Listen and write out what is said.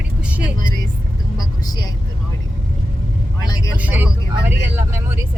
ಖುಷಿ ಆಯ್ತು. ಮೆಮೊರೀಸ್ ತುಂಬಾ ಖುಷಿ ಆಯ್ತು ನೋಡಿ. ಒಳಗೆಲ್ಲ ಖುಷಿ ಆಯ್ತು. ಹೋಗಿ. ಅವರಿಗೆಲ್ಲ ಮೆಮೊರೀಸ್.